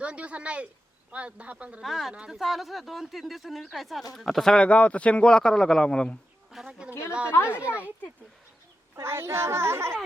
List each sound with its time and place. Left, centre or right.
0.0 s a man's voice: centre
1.8 s speech: centre
6.5 s a woman's voice: centre
7.4 s a man's voice: centre
9.0 s a child's voice: right